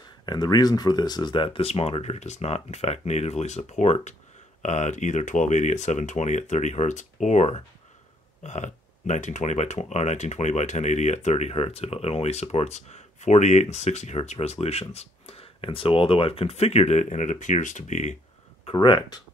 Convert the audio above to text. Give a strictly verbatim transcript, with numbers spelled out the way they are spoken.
And the reason for this is that this monitor does not, in fact, natively support uh, either twelve eighty at seven twenty at thirty hertz or uh, nineteen twenty by tw- or nineteen twenty by ten eighty at thirty hertz. It, it only supports forty-eight and sixty hertz resolutions. And so although I've configured it and it appears to be correct,